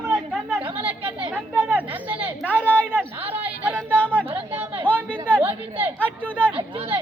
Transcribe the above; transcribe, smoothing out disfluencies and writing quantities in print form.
Kannan, Kamalakannan, Nandanan, Nandanan, Narayanan, Narayanan, Paranthaman, Paranthaman, Govindan, Govindan, Achuthan. Achuthan.